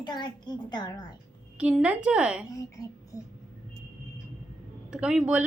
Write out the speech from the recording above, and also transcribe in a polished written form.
কিন্ডার জয়? তোকে আমি বললাম।